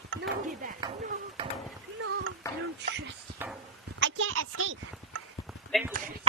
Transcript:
No, get back. No, no, I don't trust you. I can't escape.